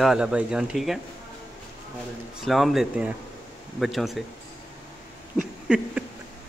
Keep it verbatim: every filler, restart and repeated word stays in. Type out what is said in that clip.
हाल है भाईजान, ठीक है? सलाम लेते हैं बच्चों से।